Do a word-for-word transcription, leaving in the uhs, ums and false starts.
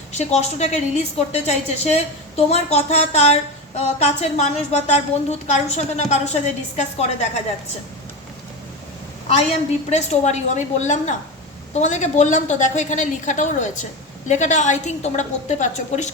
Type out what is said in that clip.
সে কষ্টটাকে release করতে চাইছে। সে তোমার কথা তার কাছের মানুষ বা তার বন্ধু কারোর সাথে না কারোর সাথে ডিসকাস করে দেখা যাচ্ছে। I am depressed over you. আমি বললাম না তোমাদেরকে, বললাম তো, দেখো এখানে লেখাটাও রয়েছে, লেখাটা I think তোমরা পড়তে পারছো পরিষ্কার।